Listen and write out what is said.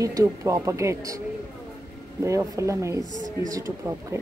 To propagate. Bryophyllum is easy to propagate.